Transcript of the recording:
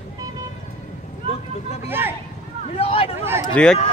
GX.